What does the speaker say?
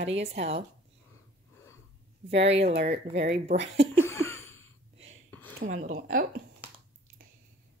Naughty as hell. Very alert, very bright. Come on, little... Oh.